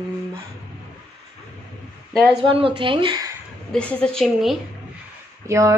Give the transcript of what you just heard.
There's one more thing. This is a chimney. Your